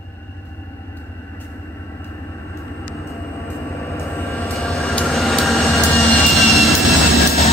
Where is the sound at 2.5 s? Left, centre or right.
Centre.